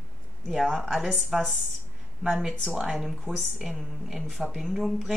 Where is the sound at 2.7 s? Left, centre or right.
Centre.